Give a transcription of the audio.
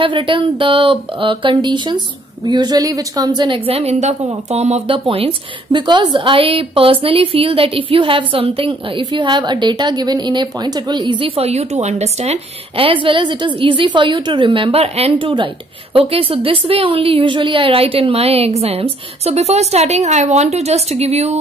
Have written the conditions usually which comes in exam in the form of the points, because I personally feel that if you have something, if you have a data given in a point, it will easy for you to understand as well as it is easy for you to remember and to write. Okay, so this way only usually I write in my exams. So before starting, I want to just give you